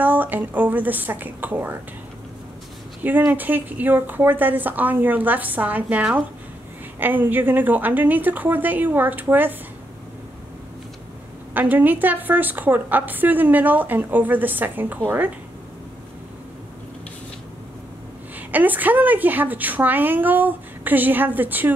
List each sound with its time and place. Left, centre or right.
0.0 s a woman's voice: right
3.0 s a woman's voice: right
11.5 s a woman's voice: right
18.5 s a woman's voice: right